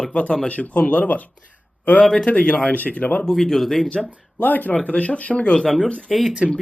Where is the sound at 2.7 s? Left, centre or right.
Left.